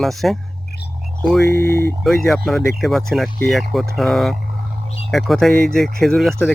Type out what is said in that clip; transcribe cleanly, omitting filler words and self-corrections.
আছে। ওই ওই যে আপনারা দেখতে পাচ্ছেন আর কি, এক কথায় এই যে খেজুর গাছটা।